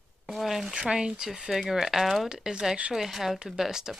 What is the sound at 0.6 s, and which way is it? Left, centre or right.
Speech, right.